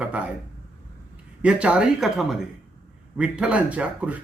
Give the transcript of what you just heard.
कथा आहेत. या चारही कथामध्ये विठ्ठलांच्या कृष्ण.